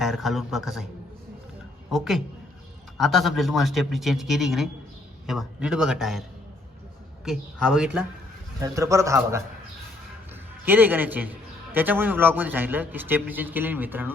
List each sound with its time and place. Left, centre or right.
0.0 s a man's voice: centre
1.9 s a man's voice: centre
7.3 s a man's voice: centre
10.7 s a man's voice: centre